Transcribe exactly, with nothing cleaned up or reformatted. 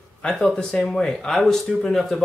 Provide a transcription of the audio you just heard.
I felt the same way. I was stupid enough to buy.